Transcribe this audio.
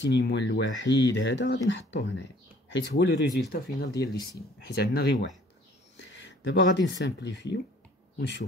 Signe moins الوحيد هذا غادي نحطوه هنايا حيت هو le résultat final ديال les signes، حيت عندنا غير واحد. دابا غادي نسامبليفيو ونشوف.